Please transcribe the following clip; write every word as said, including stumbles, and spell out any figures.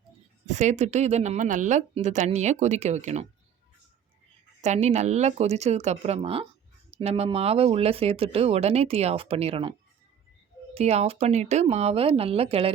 சேர்த்துட்டு இதை நம்ம நல்லா இந்த தண்ணியை கொதிக்க வைக்கணும். தண்ணி நல்லா கொதித்ததுக்கப்புறமா நம்ம மாவை உள்ளே சேர்த்துட்டு உடனே தீயை ஆஃப் பண்ணிடணும். தீயை ஆஃப் பண்ணிவிட்டு மாவை நல்லா கிளறி.